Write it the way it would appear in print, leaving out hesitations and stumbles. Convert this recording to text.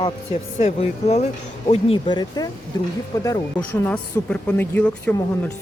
Акція, все виклали. Одні берете, другі в подарунок. Тож у нас супер понеділок, 7.07.